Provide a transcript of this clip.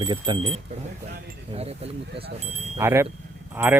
గిత్తండి. ఆరే.